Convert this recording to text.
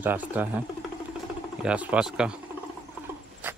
रास्ता है ये आसपास का।